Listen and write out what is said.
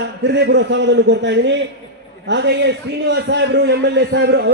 ಹೃದಯಪೂರ್ವಕ ಸ್ವಾಗತವನ್ನು ಕೋರ್ತಾ ಇದ್ದೀನಿ. ಹಾಗೆಯೇ ಶ್ರೀನಿವಾಸ್ ಸಾಹೇಬರು, MLA ಸಾಹೇಬರು.